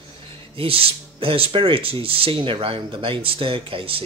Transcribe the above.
Her spirit is seen around the main staircases.